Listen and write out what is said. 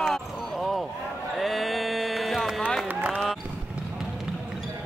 Oh. Hey, Good job, Mike.